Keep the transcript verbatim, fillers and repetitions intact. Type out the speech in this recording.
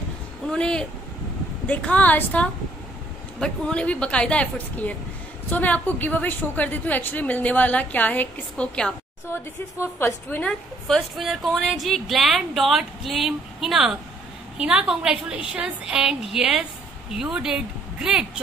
उन्होंने देखा आज था, बट उन्होंने भी बाकायदा एफर्ट्स किए हैं। सो, मैं आपको give away show कर देती हूँ एक्चुअली मिलने वाला क्या है, किसको क्या। So this is for first winner. First winner कौन है जी? Glam dot glam Hina. Hina, congratulations and yes, you did great.